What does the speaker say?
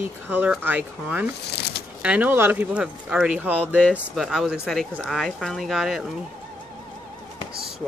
Color Icon. And I know a lot of people have already hauled this, but I was excited because I finally got it. Let me swatch.